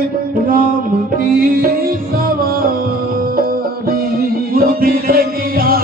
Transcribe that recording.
राम की सवारी। उतरेगी।